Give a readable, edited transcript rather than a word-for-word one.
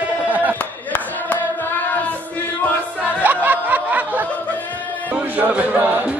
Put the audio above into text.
یه شب مستی با سر.